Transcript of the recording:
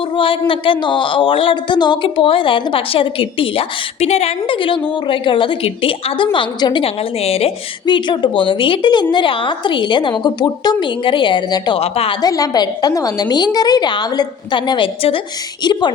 രൂപ എന്നൊക്കെ ഉള്ളിടത്ത് നോക്കി പോയതായിരുന്നു. പക്ഷേ അത് കിട്ടിയില്ല. പിന്നെ 2 കിലോ 100 രൂപയ്ക്കുള്ളത് കിട്ടി. അതും വാങ്ങിച്ചുകൊണ്ട് ഞങ്ങൾ നേരെ വീട്ടിലോട്ട് പോന്നു. വീട്ടിൽ ഇന്ന് രാത്രിയിൽ നമുക്ക് പുട്ടും മീൻകറിയായിരുന്നു കേട്ടോ. അപ്പോൾ അതെല്ലാം പെട്ടെന്ന് വന്ന് മീൻകറി രാവിലെ തന്നെ വെച്ചത് ഇരിപ്പുണ്ട്.